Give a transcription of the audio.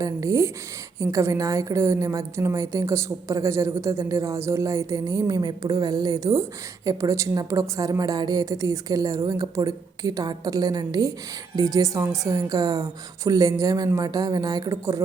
అండి. ఇంకా వినాయకుడు నిమజ్జనం అయితే ఇంకా సూపర్గా జరుగుతుందండి రాజోల్లో అయితేని. మేము ఎప్పుడూ వెళ్ళలేదు, ఎప్పుడో చిన్నప్పుడు ఒకసారి మా డాడీ అయితే తీసుకెళ్లారు. ఇంకా పొడికి ట్రాక్టర్లేనండి, డీజే సాంగ్స్, ఇంకా ఫుల్ ఎంజాయ్మెంట్ అనమాట. వినాయకుడు కుర్ర.